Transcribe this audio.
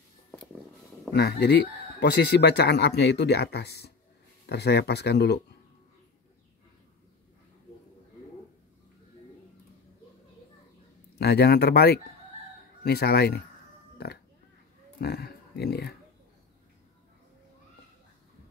Nah, jadi posisi bacaan up-nya itu di atas. Ntar saya paskan dulu. Nah, jangan terbalik. Ini salah ini. Ntar. Nah, ini ya.